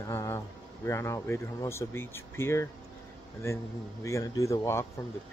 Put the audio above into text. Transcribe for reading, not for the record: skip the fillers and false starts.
We're on our way to Hermosa Beach Pier, and then we're gonna do the walk from the